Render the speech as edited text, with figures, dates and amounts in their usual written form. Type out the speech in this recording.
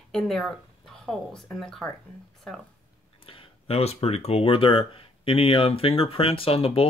in their holes in the carton. So that was pretty cool. Were there any fingerprints on the bull?